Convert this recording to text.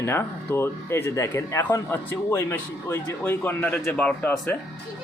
না। তো এই যে দেখেন, এখন হচ্ছে ওই মেশিন, ওই যে ওই কর্নারের যে বাল্বটা আছে।